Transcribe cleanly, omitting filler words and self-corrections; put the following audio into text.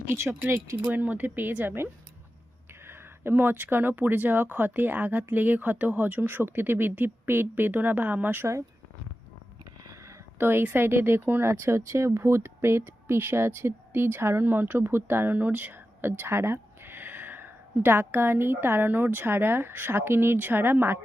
কিছু আপনারা একটি বইয়ের মধ্যে পেয়ে যাবেন। মচকানো, পুড়ে যাওয়া ক্ষতে, আঘাত লেগে ক্ষত, হজম শক্তিতে বৃদ্ধি, পেট বেদনা বা আমাশয়। তো এই সাইডে দেখুন আছে হচ্ছে ভূত প্রেত পিশাচি ঝাড়ন মন্ত্র, ভূত তাড়ানোর ঝাড়া, ডাকানি তাড়ানোর ঝাড়া, শাকিনীর ঝাড়া।